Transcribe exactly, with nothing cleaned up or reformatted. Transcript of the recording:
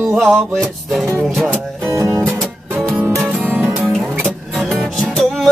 Always think twice. She told me.